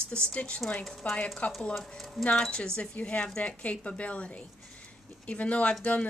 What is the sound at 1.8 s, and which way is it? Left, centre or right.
Speech, centre.